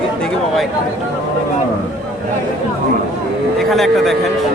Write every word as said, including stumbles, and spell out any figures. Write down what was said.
দেখি বাবা একটু। এখানে একটা দেখেন।